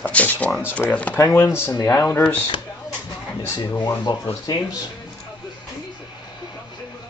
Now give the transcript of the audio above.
Got this one. So we got the Penguins and the Islanders. Let me see who won both those teams.